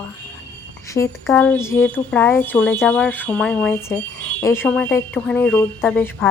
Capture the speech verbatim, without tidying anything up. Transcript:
শীতকাল যেহেতু প্রায় চলে যাওয়ার সময় হয়েছে, এই সময়টা একটুখানি রোদটা বেশ ভালো।